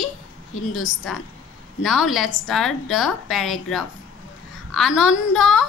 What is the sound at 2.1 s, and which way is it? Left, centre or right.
A woman's voice, centre.